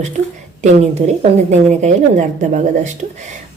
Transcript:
ಅಷ್ಟು ತೆಂಗಿನ ತುರಿ, ಒಂದು ತೆಂಗಿನಕಾಯಲ್ಲಿ ಒಂದು ಅರ್ಧ ಭಾಗದಷ್ಟು.